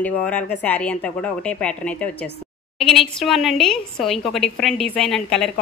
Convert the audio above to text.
ఓవరాల్గా శారీ అంతా కూడా ఒకటే ప్యాటర్న్ అయితే వచ్చేస్తుంది. అలాగే నెక్స్ట్ వన్ అండి. సో ఇంకొక different design and colour.